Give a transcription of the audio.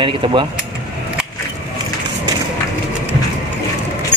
Ini kita buang.